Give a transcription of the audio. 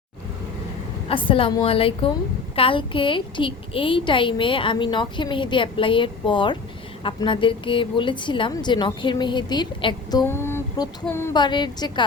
আসসালামু আলাইকুম। কালকে ঠিক এই টাইমে আমি নখে মেহেদি অ্যাপ্লাইয়ের পর আপনাদেরকে বলেছিলাম যে নখের মেহেদির একদম প্রথমবারের যে